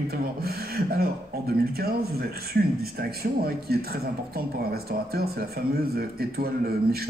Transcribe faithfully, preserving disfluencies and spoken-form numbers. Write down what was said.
Exactement. Alors, en deux mille quinze, vous avez reçu une distinction hein, qui est très importante pour un restaurateur, c'est la fameuse étoile Michelin.